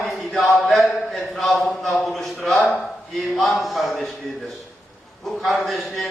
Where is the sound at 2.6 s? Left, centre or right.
Left.